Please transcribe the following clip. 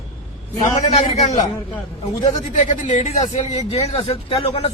सामान्य नागरिकांना. आणि उद्या जर तिथे एखादी लेडीज असेल, एक जेंट्स असेल, त्या लोकांना.